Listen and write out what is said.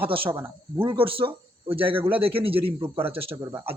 হতাশ হবে না। ভুল করছো, ওই জায়গাগুলো দেখে নিজের ইমপ্রুভ করার চেষ্টা করবা। আর